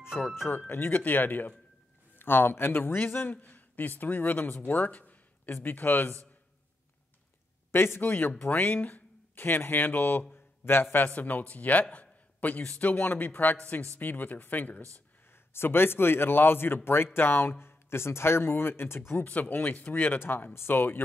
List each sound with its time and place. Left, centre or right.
0.7 s a man's voice: left
4.6 s a sound: left
5.5 s a man's voice: left
7.7 s speech: left
10.3 s a sound: left
11.1 s a man's voice: left
15.5 s speech: left
19.2 s a man's voice: left